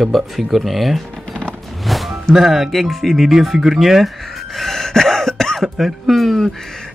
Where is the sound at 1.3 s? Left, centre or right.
Left.